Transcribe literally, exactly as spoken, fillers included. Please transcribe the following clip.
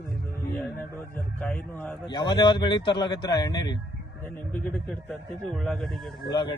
ಇದು ಎರಡನೇ ಡೋಸ್ ಜರ ಕಾಯಿನೂ ಆದ. ಯಾವ್ದ ಯಾವ್ದು ಬೆಳಿ ತರ್ಲಾಕತ್ತಿರ ಎಣ್ಣೆ ರೀ? ಇದೇ ನಿಂಬೆ ಗಿಡಕ್ಕೆ ಇಡ್ತಂತೀರಿ, ಉಳ್ಳಾಗಡ್ಡಿ ಗಿಡಕ್ಕೆ. ಉಳ್ಳಾಗಡ್ಡಿ.